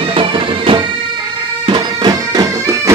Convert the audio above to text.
(no speech)